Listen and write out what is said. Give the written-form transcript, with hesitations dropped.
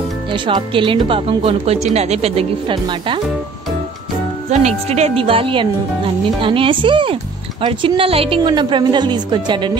షాప్కి వెళ్ళిండు పాపం, కొనుక్కొచ్చిండు, అదే పెద్ద గిఫ్ట్ అనమాట. So next day Diwali అనేసి వాడు చిన్న లైటింగ్ ఉన్న ప్రమిదలు తీసుకొచ్చాడండి.